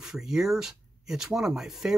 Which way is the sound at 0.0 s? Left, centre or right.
Centre.